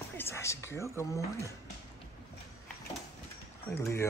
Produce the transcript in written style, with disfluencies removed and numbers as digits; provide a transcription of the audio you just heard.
Hey, Sasha girl, good morning. Hi, Leo.